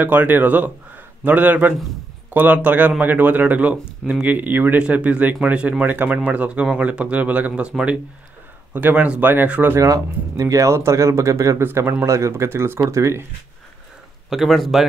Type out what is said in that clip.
Quality ಇರೋದು. ನೋಡಿದ್ರೆ friends, Kolar ತರಕಾರಿ ಮಾರ್ಕೆಟ್ ಇವತ್ತು ರೇಟ್ಗಳು. ನಿಮಗೆ ಈ ವಿಡಿಯೋ ಇಷ್ಟ ಪ್ಲೀಸ್ ಲೈಕ್ ಮಾಡಿ, ಶೇರ್ ಮಾಡಿ, ಕಮೆಂಟ್ ಮಾಡಿ, ಸಬ್ಸ್ಕ್ರೈಬ್ ಮಾಡ್ಕೊಳ್ಳಿ, ಪಕ್ಕದಲ್ಲಿ bell icon press ಮಾಡಿ. Okay friends, bye. Next video ಸಿಗೋಣ. ನಿಮಗೆ ಯಾವುದೋ ತರಕಾರಿ ಬಗ್ಗೆ ಬೇಕಾದ್ರೆ ಪ್ಲೀಸ್ ಕಮೆಂಟ್ ಮಾಡೋದ್ರ ಬಗ್ಗೆ ತಿಳಿಸ್ಕೊಡ್ತೀವಿ. Okay friends, bye.